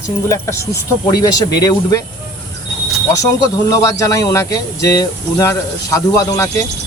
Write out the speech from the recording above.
প্রাচীনগুলো একটা সুস্থ পরিবেশে বেড়ে উঠবে। অসংখ্য ধন্যবাদ জানাই ওনাকে, যে ওনার সাধুবাদ ওনাকে।